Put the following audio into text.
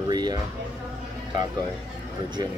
Taco Virginia.